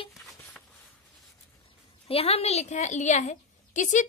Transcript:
यहाँ हमने लिया है किसी।